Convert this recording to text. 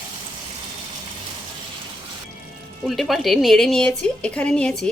উল্টে পাল্টে নেড়ে নিয়েছি। এখানে নিয়েছি